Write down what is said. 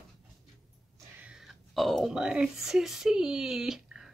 Oh my sissy.